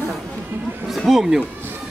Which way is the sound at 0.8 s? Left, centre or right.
Centre.